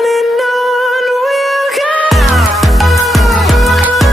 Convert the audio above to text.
And on we'll go.